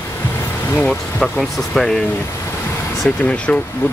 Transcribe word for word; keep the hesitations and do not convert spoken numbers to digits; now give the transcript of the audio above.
Ну вот в таком состоянии. С этим еще буду.